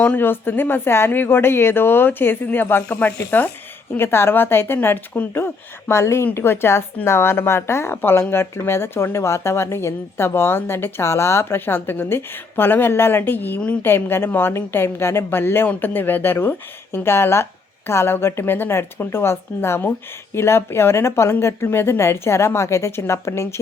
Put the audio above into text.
చూస్తుంది. మా శాన్వి కూడా ఏదో చేసింది ఆ బంకమట్టితో. ఇంకా తర్వాత అయితే నడుచుకుంటూ మళ్ళీ ఇంటికి వచ్చేస్తున్నాం అనమాట. పొలం గట్ల మీద చూడండి వాతావరణం ఎంత బాగుందంటే చాలా ప్రశాంతంగా ఉంది. పొలం వెళ్ళాలంటే ఈవినింగ్ టైం కానీ మార్నింగ్ టైం కానీ భలే ఉంటుంది వెదరు. ఇంకా అలా కాలువ గట్టు మీద నడుచుకుంటూ వస్తున్నాము. ఇలా ఎవరైనా పొలం గట్ల మీద నడిచారా? మాకైతే చిన్నప్పటి నుంచి.